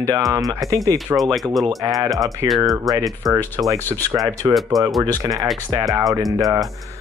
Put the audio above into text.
I think they throw like a little ad up here right at first to like subscribe to it, but we're just gonna X that out and